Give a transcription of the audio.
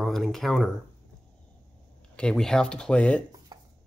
An encounter. Okay, we have to play it.